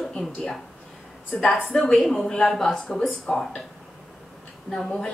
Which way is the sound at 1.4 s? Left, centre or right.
Centre.